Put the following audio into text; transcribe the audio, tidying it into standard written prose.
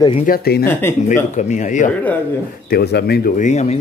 A gente já tem, né? No meio do caminho aí, ó. É verdade, ó. Tem os amendoim.